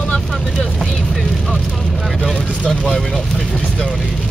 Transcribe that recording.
All our family does is eat food or talk about We don't understand why we're not 50 stone each.